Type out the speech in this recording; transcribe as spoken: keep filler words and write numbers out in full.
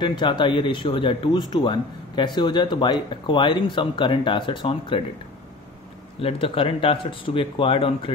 चाहता है ये रेशियो हो जाए to to one. कैसे हो जाए? तो by acquiring some current assets on credit. Let the current assets to be acquired on credit.